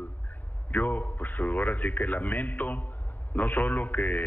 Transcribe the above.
Yo, pues ahora sí que lamento no solo que